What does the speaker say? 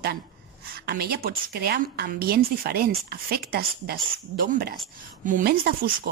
Amb ella pots crear ambients diferents, efectes d'ombres, moments de foscor.